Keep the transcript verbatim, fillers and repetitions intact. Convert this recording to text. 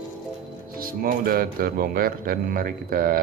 Semua udah terbongkar dan mari kita